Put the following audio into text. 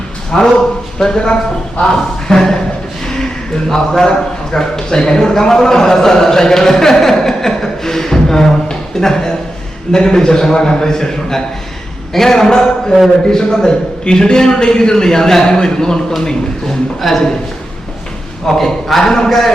Hello ചേട്ടാ. ആ, നമസ്കാരം, നമസ്കാരം. ഷൈക്കാന് കൊടുക്കാൻ മാത്രമാണ് ഷൈക്കാൻ. പിന്നെ എന്തൊക്കെയുണ്ട് വിശേഷങ്ങളൊക്കെ? നല്ല വിശേഷം. എങ്ങനെയാ നമ്മുടെ ടീഷർട്ട് എന്തായി? ടീഷർട്ട് ഞാൻ ഉണ്ടാക്കിയിട്ടുണ്ട്. ഞാൻ വരുന്നു പറഞ്ഞിട്ട് തന്നെ തോന്നുന്നു. ആ ശരി, ഓക്കെ. ആദ്യം നമുക്ക്